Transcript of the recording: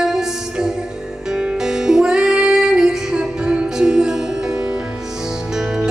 Was there when it happened to us.